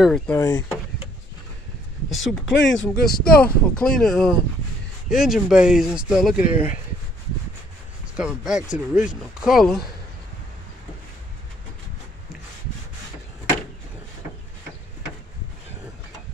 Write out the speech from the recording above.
Everything. It's SuperClean, some good stuff for cleaning engine bays and stuff. Look at there. It's coming back to the original color.